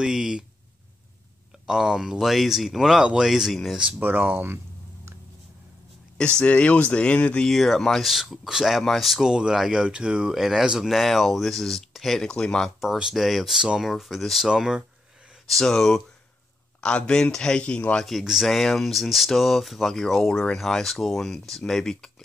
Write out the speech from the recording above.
Lazy, well, not laziness, but it was the end of the year at my school that I go to, and as of now, this is technically my first day of summer for this summer. So I've been taking like exams and stuff. If like you're older in high school and maybe